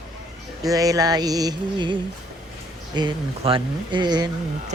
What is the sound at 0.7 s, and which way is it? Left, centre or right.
Speech, centre.